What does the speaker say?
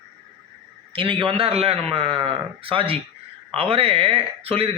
இன்றைக்கி வந்தார்ல நம்ம சாஜி, அவரே சொல்லியிருக்காரு.